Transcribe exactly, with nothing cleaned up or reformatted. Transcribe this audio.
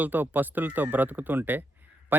పస్తులతో బ్రతుకుతుంటే.